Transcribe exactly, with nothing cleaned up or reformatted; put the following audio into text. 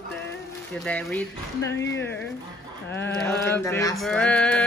Should I read? Not here. Open the last one.